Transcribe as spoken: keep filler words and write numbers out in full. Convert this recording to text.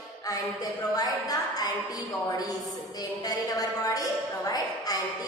And they provide the antibodies. They enter in our body, provide antibodies.